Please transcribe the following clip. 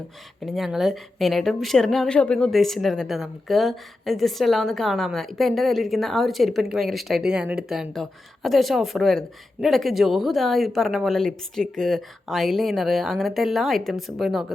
പിന്നെ ഞങ്ങൾ മെയിനായിട്ടും ഷെറിനാണ് ഷോപ്പിംഗ് ഉദ്ദേശിച്ചിട്ടുണ്ടായിരുന്നത് കേട്ടോ. നമുക്ക് ജസ്റ്റ് എല്ലാം ഒന്ന് കാണാമെന്ന്. ഇപ്പോൾ എന്റെ കയ്യിലിരിക്കുന്ന ആ ഒരു ചെരുപ്പ് എനിക്ക് ഭയങ്കര ഇഷ്ടമായിട്ട് ഞാൻ എടുത്തതാണ് കേട്ടോ. അത്യാവശ്യം ഓഫർ വരുന്നു. ഇതിന്റെ ഇടയ്ക്ക് ജോഹുദാ ഈ പറഞ്ഞ പോലെ ലിപ്സ്റ്റിക്ക്, ഐലൈനർ, അങ്ങനത്തെ എല്ലാ ഐറ്റംസും പോയി നോക്കും.